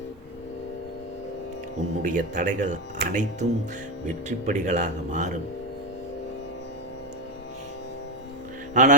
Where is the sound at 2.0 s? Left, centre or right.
Right.